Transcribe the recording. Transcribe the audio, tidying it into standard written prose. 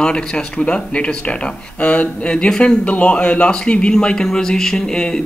Not access to the latest data. Dear friend, lastly, will my conversation